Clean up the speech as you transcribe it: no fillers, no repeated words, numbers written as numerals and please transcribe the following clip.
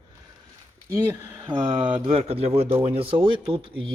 І дверка для видалення золи тут є.